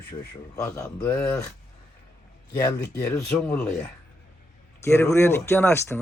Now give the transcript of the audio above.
Şu kazandık. Geldik geri Sungurlu'ya. Geri buraya dükkan açtın.